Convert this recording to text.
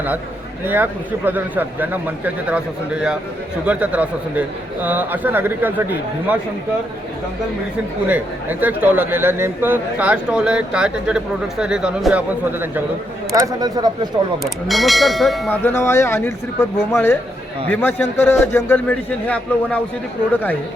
आणि या कृषी प्रदर्शनात ज्यांना मणक्याचे त्रास असून दे या शुगरचा त्रास असून दे, अशा नागरिकांसाठी भीमाशंकर जंगल मेडिसिन पुणे यांचा एक स्टॉल लागलेला आहे. नेमकं काय स्टॉल आहे, काय त्यांच्याकडे प्रोडक्ट्स आहेत, हे जाणून घ्या आपण स्वतः त्यांच्याकडून. काय सांगाल सर आपल्या स्टॉलबाबत? नमस्कार सर, माझं नाव आहे अनिल श्रीपद भोमाळे. भीमाशंकर जंगल मेडिसिन हे आपलं वन औषधी प्रोडक्ट आहे.